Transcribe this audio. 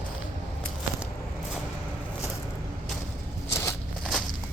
(no speech)